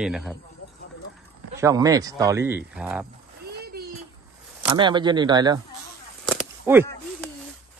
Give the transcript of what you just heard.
นี่นะครับ ช่องเมฆสตอรี่ครับ แม่มายืนอีกหน่อยแล้ว อุ้ย ดีดี